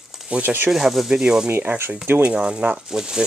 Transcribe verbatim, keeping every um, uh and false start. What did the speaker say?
Which I should have a video of me actually doing on, not with this.